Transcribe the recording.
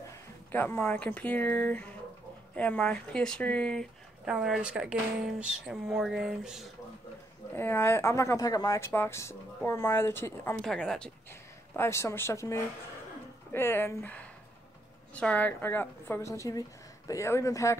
Got my computer and my PS3 down there. I just got games and more games. And I'm not gonna pack up my Xbox or my other TV. I'm packing that TV. But I have so much stuff to move. And sorry, I got focused on TV. But yeah, we've been packing.